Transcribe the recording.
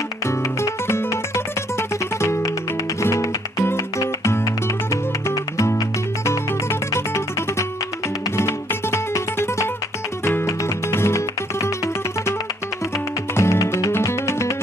(no speech)